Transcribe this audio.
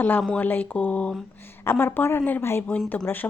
আসসালামু আলাইকুম আমার পরাণের ভাই বোন, তোমরা সব।